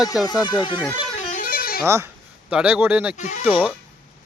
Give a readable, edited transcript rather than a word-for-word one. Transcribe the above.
ಕೆಲಸ ಅಂತ ಹೇಳ್ತೀನಿ. ಹಾಂ, ತಡೆಗೋಡೆನ ಕಿತ್ತು.